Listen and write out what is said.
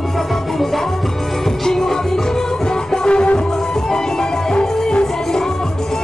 Pra todo lugar. Tinha uma tendinha no canto da rua, onde o mangaeiro ia se animar.